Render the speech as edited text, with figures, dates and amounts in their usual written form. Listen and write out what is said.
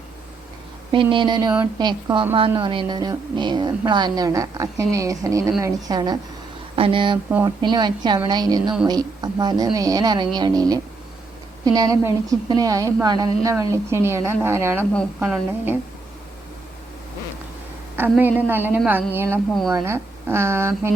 പിന്നെ ഇതൊരു ടെക്കോമ എന്ന് പറയുന്നൊരു പ്ലാന്റാണ്. അച്ഛൻ നേഴ്സറിയിൽ നിന്ന് മേടിച്ചാണ്. അത് പോട്ടിൽ വെച്ച് അവിടെ ഇരുന്ന് പോയി. അപ്പോൾ അത് വേരിറങ്ങി അടിയിൽ. പിന്നെ അത് പിടിച്ചിത്രയായി പടരുന്ന വള്ളിച്ചെടിയാണ്. ധാരാളം പൂക്കളുണ്ടതിന്. അപ്പോൾ ഇത് നല്ലൊരു ഭംഗിയുള്ള പൂവാണ്. പിന്നെ.